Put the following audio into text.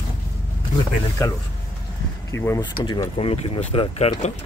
Repele el calor. Aquí podemos continuar con lo que es nuestra carpa.